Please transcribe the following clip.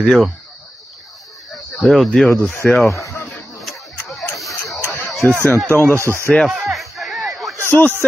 Perdeu. Meu Deus do céu. Sessentão dá sucesso. Sucesso.